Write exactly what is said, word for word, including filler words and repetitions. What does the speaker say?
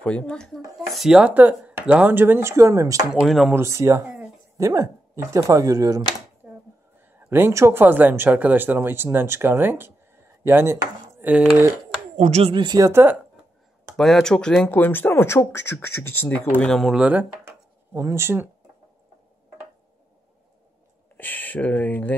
Yapayım. Siyah da daha önce ben hiç görmemiştim oyun hamuru siyah. Evet. Değil mi? İlk defa görüyorum. Doğru. Renk çok fazlaymış arkadaşlar ama içinden çıkan renk. Yani e, ucuz bir fiyata bayağı çok renk koymuşlar ama çok küçük küçük içindeki oyun hamurları. Onun için şöyle.